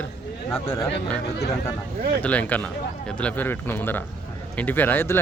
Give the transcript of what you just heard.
నా పేరా ఎద్దుల వెంకన్న. ఎద్దుల వెంకన్న. ఎద్దుల పేరు పెట్టుకున్న ముందర ఇంటి పేరా ఎద్దుల?